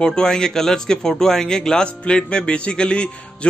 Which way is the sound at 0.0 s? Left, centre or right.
Centre.